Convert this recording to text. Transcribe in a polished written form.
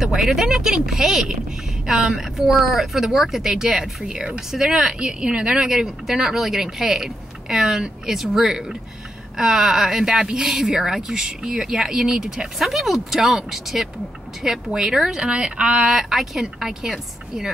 The waiter, they're not getting paid for the work that they did for you. So they're not, you know, they're not really getting paid, and it's rude and bad behavior. Like you need to tip. Some people don't tip waiters, and I can't, you know,